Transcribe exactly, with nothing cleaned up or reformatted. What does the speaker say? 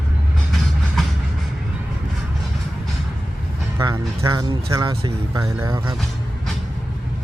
ผ่านชานชาลาสี่ไปแล้วครับ